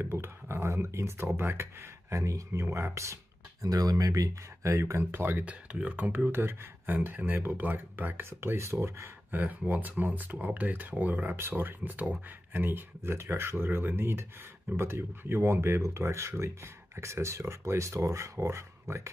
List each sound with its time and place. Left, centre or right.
0.0 s speech: right
3.6 s speech: right
4.6 s speech: right
5.1 s speech: right
5.4 s speech: centre; by 9.1 s right
9.3 s speech: right